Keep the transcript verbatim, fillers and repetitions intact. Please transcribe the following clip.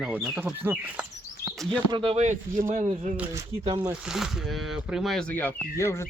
На одного. То, хлопці, ну, є продавець, є менеджер, який там сидить, е, приймає заявки, є вже.